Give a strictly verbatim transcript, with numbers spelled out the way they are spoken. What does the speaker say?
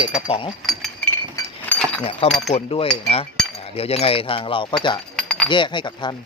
กระป๋อง เนี่ยเข้ามาปนด้วยนะอ่าเดี๋ยวยังไงทางเราก็จะแยกให้กับท่าน